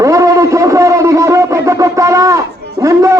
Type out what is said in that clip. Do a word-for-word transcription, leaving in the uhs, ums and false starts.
కోరెడ్డి కేశవరెడ్డి గారు, పెద్ద కొట్టాల, నెల్లూరు.